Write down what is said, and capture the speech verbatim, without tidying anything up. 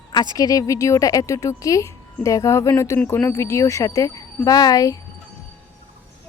আজকের এই ভিডিওটা এতটুকুই, দেখা হবে নতুন কোনো ভিডিওর সাথে। বাই।